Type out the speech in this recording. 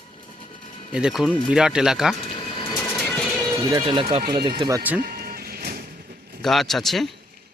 এ দেখুন বিরাট এলাকা, বিরাট এলাকা আপনারা দেখতে পাচ্ছেন, গাছ আছে।